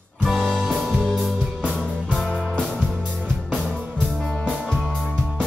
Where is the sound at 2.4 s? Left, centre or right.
Centre.